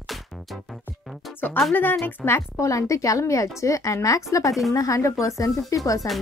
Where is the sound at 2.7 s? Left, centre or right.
Left.